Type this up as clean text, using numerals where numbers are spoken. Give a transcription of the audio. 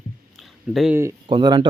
అంటే కొందరు అంటారు.